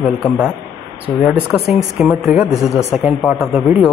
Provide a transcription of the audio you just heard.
Welcome back. So we are discussing Schemit trigger. This is the second part of the video.